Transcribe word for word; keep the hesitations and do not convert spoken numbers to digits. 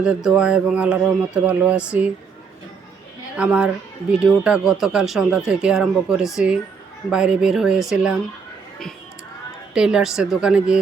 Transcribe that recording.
দোয়া এবং আল্লাহর রহমতে ভালো আছি। আমার ভিডিওটা গতকাল সন্ধ্যা থেকে আরম্ভ করেছি। বাইরে বের হয়েছিলাম, টেইলার্সের দোকানে গিয়ে।